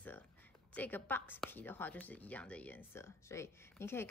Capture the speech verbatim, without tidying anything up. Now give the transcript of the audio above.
色。这个 box 皮的话就是一样的颜色，所以你可以。